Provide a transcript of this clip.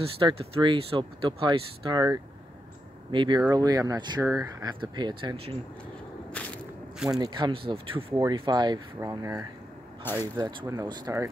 Start to 3, so they'll probably start maybe early. I'm not sure. I have to pay attention when it comes to 2:45 around there. Probably that's when they'll start.